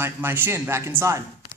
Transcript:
My shin back inside.